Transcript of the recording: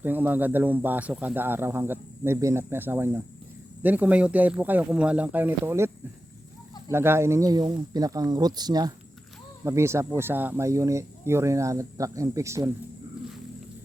Tuwing umaga, dalawang baso kada araw hanggat may binat na asawa nyo. Then kung may UTI po kayo, kumuha lang kayo nito ulit. Lagain ninyo yung pinakang roots niya. Mabisa po sa may urinary tract infection.